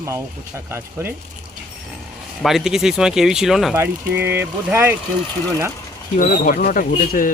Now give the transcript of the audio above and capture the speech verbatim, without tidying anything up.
মাও কোথায় কাজ করে। বাড়িতে কি সেই সময় কেউই ছিল না? বাড়িতে বোধহয় কেউ ছিল না। কিভাবে ঘটনাটা ঘটেছে?